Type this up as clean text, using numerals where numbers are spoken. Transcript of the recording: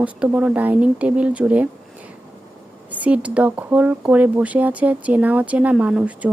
মস্ত বড় dining table জুড়ে সিট দখল করে বসে আছে চেনা অচেনা মানুষজন।